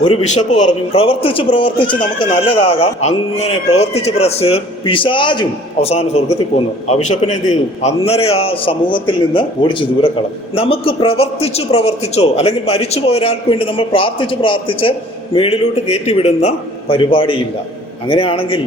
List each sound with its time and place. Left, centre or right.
0.0 s speech: left